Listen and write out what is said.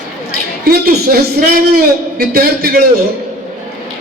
ಇವತ್ತು ಸಹಸ್ರಾರು ವಿದ್ಯಾರ್ಥಿಗಳು.